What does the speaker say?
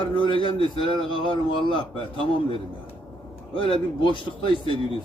Yarın öleceğim deseler kalkarım, Allah be tamam derim ya. Öyle bir boşlukta hissediyor.